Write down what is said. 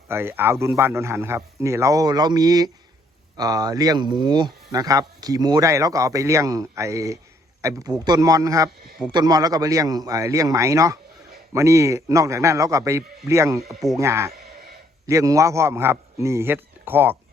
ไอ้อาวดุลบ้านดอนหันครับ นี่เรามี เลี้ยงหมูนะครับ ขี่หมูได้เราก็เอาไปเลี้ยงไอ้ไปปลูกต้นมอนครับปลูกต้นมอนแล้วก็ไปเลี้ยงไหมเนาะ มานี่นอกจากนั้นเราก็ไปเลี้ยงปลูกหญ้า เลี้ยงงัวพร้อมครับ นี่เฮ็ดคอก